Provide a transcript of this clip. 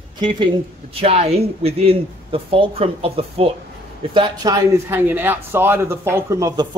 Keeping the chain within the fulcrum of the foot. If that chain is hanging outside of the fulcrum of the foot,